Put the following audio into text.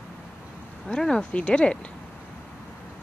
I don't know if he did it.